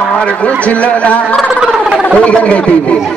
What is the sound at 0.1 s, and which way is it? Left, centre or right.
Speech, left.